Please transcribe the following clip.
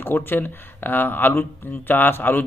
করছেন আলু চাষ, আলু।